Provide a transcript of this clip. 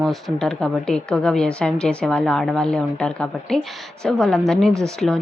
మోస్తుంటారు కాబట్టి ఎక్కువగా వ్యవసాయం చేసే వాళ్ళు ఆడవాళ్ళే ఉంటారు కాబట్టి సో వాళ్ళందరినీ దృష్టిలో.